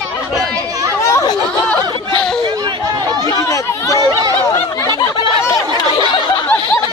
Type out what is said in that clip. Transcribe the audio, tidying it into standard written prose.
You did that so fast.